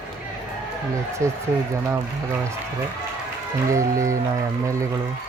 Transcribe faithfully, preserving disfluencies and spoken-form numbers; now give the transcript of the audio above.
ಇಲ್ಲಿ ಹೆಚ್ಚು ಹೆಚ್ಚು ಜನ ಭಾಗವಹಿಸ್ತಾರೆ. ಹಾಗೆ ಇಲ್ಲಿನ ಎಮ್ ಎಲ್ ಎಗಳು.